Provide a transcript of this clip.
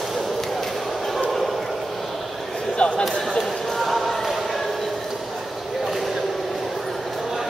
吃早餐吃这么久。